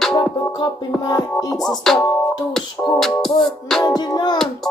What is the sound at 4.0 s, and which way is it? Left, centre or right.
Music, left.